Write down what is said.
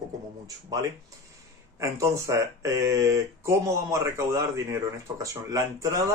Como mucho, ¿vale? Entonces, ¿cómo vamos a recaudar dinero en esta ocasión? La entrada.